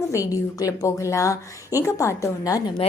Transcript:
வீடியோக்குள்ளே போகலாம். இங்கே பார்த்தோன்னா நம்ம